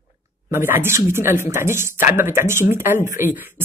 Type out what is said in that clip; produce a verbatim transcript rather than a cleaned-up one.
ما بتعديش ال مئتين ألف، ما بتعديش ساعات، ما بتعديش ال مية ألف. إيه.